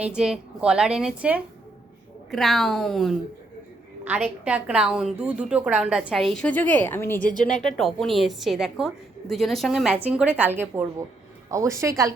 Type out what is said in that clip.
এই যে গলার এনেছে ক্রাউন, আরেকটা ক্রাউন, দুটো ক্রাউন আছে। আর এই সুযোগে আমি নিজের জন্য একটা টপও নিয়ে এসেছি, দেখো দুজনের সঙ্গে ম্যাচিং করে কালকে পরবো অবশ্যই কালকে।